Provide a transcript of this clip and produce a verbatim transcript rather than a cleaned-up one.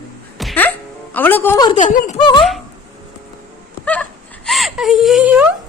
ஆ? அவ்வளோ கோவம் வருது, அங்க போ. ஐயோ.